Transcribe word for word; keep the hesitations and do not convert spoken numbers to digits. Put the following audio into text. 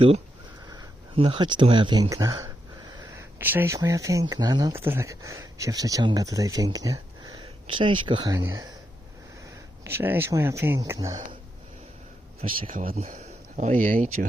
Tu? No chodź tu, moja piękna. Cześć, moja piękna. No kto tak się przeciąga tutaj pięknie? Cześć, kochanie. Cześć, moja piękna. Patrzcie, jaka ładna. Ojejciu.